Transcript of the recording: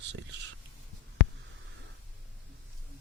Sayılır.